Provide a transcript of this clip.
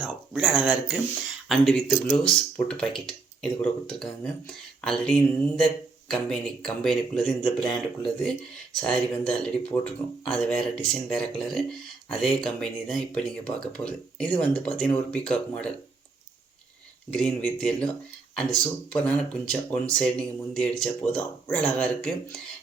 அவ்வளோ அழகாக இருக்குது. And with blouse போட்டு பாக்கெட் இது கூட கொடுத்துருக்காங்க. ஆல்ரெடி இந்த கம்பெனிக்குள்ளது, இந்த பிராண்டுக்குள்ளது சாரி வந்து ஆல்ரெடி போட்டிருக்கோம். அது வேறு டிசைன், வேறு கலரு. அதே கம்பெனி தான் இப்போ நீங்கள் பார்க்க போகிறது. இது வந்து பார்த்திங்கன்னா ஒரு peacock model, green with yellow. அந்த சூப்பரான குஞ்சம். ஒன் சைடு நீங்கள் முந்தி அடித்தா போதும், அவ்வளோ அழகாக இருக்குது.